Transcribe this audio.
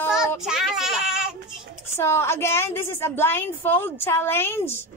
Challenge! So again, this is a blindfold challenge.